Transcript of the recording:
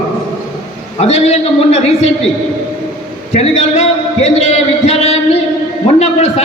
అదేవిధంగా మొన్న రీసెంట్లీ చలిగల్లో కేంద్రీయ విద్యాలయాన్ని మొన్న కూడా.